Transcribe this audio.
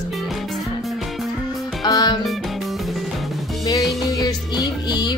Next time. Merry New Year's Eve Eve.